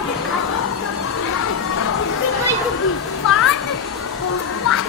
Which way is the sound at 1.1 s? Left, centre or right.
Left.